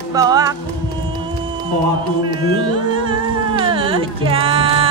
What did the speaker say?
บอก บอก จ้า